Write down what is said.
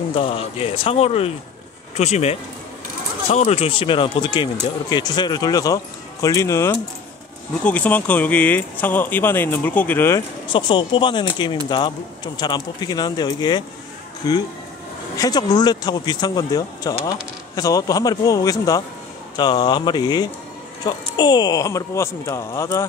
예, 상어를 조심해. 상어를 조심해라는 보드게임인데요. 이렇게 주사위를 돌려서 걸리는 물고기 수만큼 여기 상어 입안에 있는 물고기를 쏙쏙 뽑아내는 게임입니다. 좀 잘 안 뽑히긴 하는데요. 이게 그 해적 룰렛하고 비슷한 건데요. 자, 해서 또 한 마리 뽑아보겠습니다. 자, 한 마리. 자, 오! 한 마리 뽑았습니다. 자,